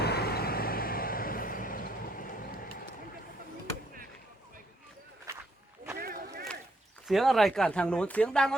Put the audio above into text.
เสียงอะไรกันทางโน้นเสียงดัง